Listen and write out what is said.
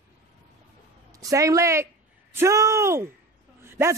Same leg. 2. Let's